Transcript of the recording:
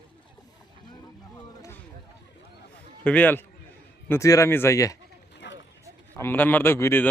রবিয়াল, তুই আর আমি যাই গে। আমরা মার তো ঘুরে।